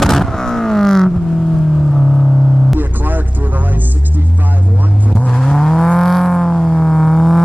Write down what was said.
Clark through the light, 65-1.